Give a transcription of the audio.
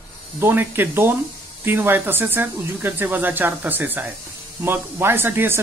2 1 2, 3 y तसेच आहेत, उजवीकडचे वजा 4 तसेच आहेत. मग y साठी हे.